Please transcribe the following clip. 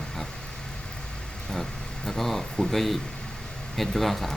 ครับ แล้วก็คูณด้วย h ยกกำลังสาม